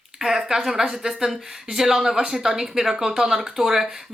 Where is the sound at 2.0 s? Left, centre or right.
Right.